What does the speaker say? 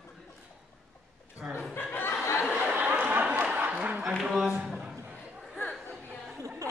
Perfect. Everyone.